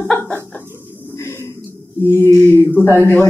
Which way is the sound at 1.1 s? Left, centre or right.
Left.